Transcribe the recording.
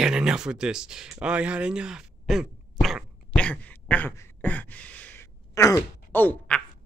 Had enough with this. I had enough. Oh.